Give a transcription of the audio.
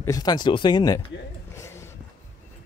It's a fancy little thing, isn't it? Yeah.